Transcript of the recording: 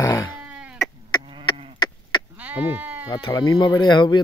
Vamos, hasta la misma vereda.